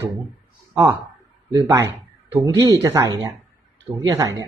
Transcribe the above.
ถุงอ้อลืมไป ถุงที่จะใส่เนี่ย